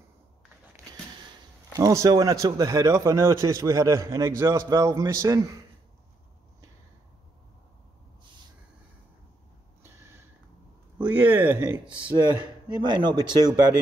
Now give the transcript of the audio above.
Also, when I took the head off, I noticed we had an exhaust valve missing. Well, yeah, it might not be too bad.